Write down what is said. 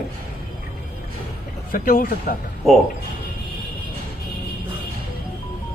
शक्य होऊ शकतं आता? हो.